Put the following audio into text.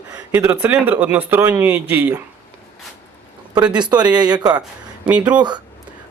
Гідроциліндр односторонньої дії. Предісторія яка? Мій друг.